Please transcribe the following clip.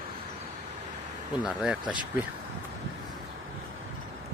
Bunlar da yaklaşık bir